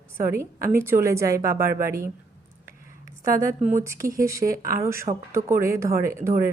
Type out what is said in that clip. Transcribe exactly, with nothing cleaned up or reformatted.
Sorry, আমি চলে যাই বাবার বাড়ি। সাদাত মুচকি হেসে আরও শক্ত করে ধরে ধরে।